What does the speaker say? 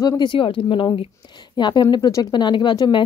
वो मैं किसी और दिन बनाऊंगी। यहाँ पे हमने प्रोजेक्ट बनाने के बाद जो